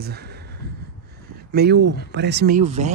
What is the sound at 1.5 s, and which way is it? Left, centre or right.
Speech, right.